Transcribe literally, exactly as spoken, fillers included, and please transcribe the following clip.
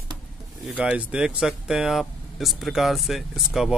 ये गाइस देख सकते हैं आप इस प्रकार से इसका।